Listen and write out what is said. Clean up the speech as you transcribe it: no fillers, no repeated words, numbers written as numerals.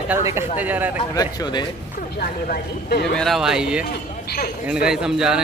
कल दिखाते जा रहा था रक्षो दे, ये मेरा भाई है। एंड गाइस हम जा रहे हैं।